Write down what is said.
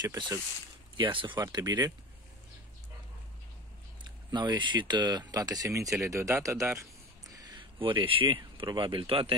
Începe să iasă foarte bine. N-au ieșit toate semințele deodată, dar vor ieși probabil toate.